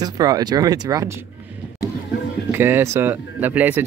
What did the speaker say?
Just brought a drum, it's Raj. Okay, so the place.